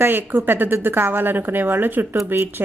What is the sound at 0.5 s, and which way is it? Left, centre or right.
Speech, right.